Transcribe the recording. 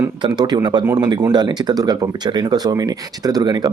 తన తోటి ఉన్న 13 మంది గూండాల్ని చిత్రదుర్గకు పంపించారు. రేణుకాస్వామిని చిత్రదుర్గానికి.